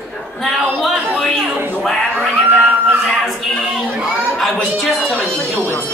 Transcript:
Now, what were you blabbering about, Wazowski? I was just telling the humans.